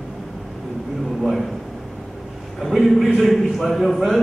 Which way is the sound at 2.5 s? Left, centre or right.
Centre.